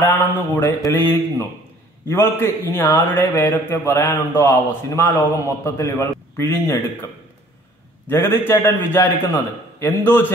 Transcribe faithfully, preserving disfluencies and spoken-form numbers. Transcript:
ആരാണെന്നുകൂടെ തെളിയുന്നു. ഇവൾക്ക് ഇനി ആരുടെ പേരൊക്കെ പറയാനുണ്ടോ ആവോ. സിനിമാ ലോകം മൊത്തത്തിൽ ഇവൾ പിഴിഞ്ഞെടുക്കും. ജഗതി ചേട്ടൻ വിചാരിക്കുന്നത് എന്തോ.